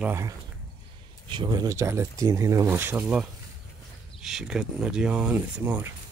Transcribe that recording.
راحة. شوف نرجع للتين هنا، ما شاء الله شقد مليان ثمار.